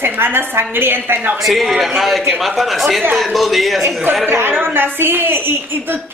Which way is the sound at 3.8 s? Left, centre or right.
Right.